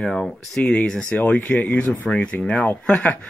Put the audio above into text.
see these and say, oh, you can't use them for anything now.